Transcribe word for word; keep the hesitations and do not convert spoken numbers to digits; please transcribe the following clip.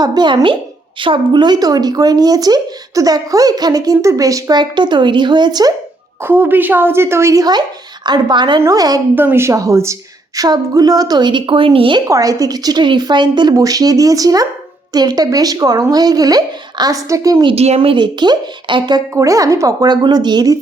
আমি সবগুলোই তৈরি করে নিয়েছি। তো দেখো, এখানে কিন্তু বেশ কয়েকটা তৈরি হয়েছে। খুবই সহজে তৈরি হয় আর বানানো একদমই সহজ। সবগুলো তৈরি করে নিয়ে কড়াইতে কিছুটা রিফাইন তেল বসিয়ে দিয়েছিলাম। তেলটা বেশ গরম হয়ে গেলে আঁচটাকে মিডিয়ামে রেখে এক এক করে আমি পকোড়াগুলো দিয়ে দিচ্ছি।